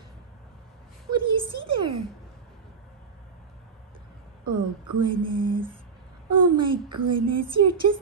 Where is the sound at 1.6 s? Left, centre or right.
Centre.